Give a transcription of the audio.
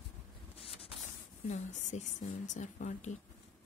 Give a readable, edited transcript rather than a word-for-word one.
Now 6 sevens are 40.